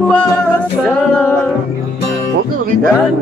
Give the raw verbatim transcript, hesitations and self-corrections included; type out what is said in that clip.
Salam. Dan.